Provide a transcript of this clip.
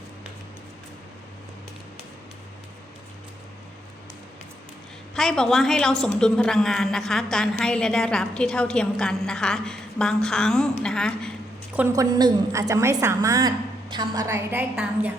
ไพ่บอกว่าให้เราสมดุลพลังงานนะคะ การให้และได้รับที่เท่าเทียมกันนะคะ บางครั้งนะคะ คนคนหนึ่งอาจจะไม่สามารถทำอะไรได้ตามอย่าง